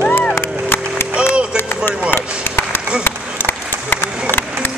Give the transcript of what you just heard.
Oh, thank you very much.